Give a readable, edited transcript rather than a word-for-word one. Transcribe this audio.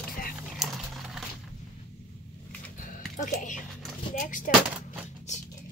Okay, next up.